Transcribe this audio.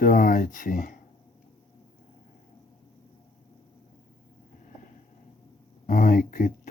Китайці. Ай,